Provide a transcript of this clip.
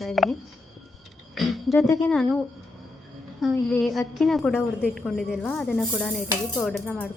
ಇದ್ದೀನಿ. ಜೊತೆಗೆ ನಾನು ಇಲ್ಲಿ ಅಕ್ಕಿನ ಕೂಡ ಹುರಿದಿಟ್ಕೊಂಡಿದ್ದೆ ಅಲ್ವಾ, ಅದನ್ನು ಕೂಡ ನೀಟಾಗಿ ಪೌಡರ್ನ.